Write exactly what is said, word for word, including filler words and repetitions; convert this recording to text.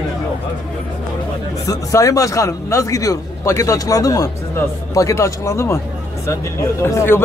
S- Sayın Başkanım, nasıl gidiyor? Paket açıklandı mı? Siz nasılsınız? Paket açıklandı mı? Sen dinliyordun. Yok.